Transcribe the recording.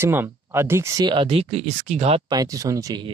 अधिक से अधिक इसकी घात 35 होनी चाहिए।